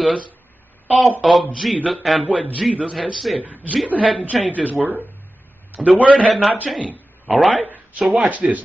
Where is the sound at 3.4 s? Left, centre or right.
Right.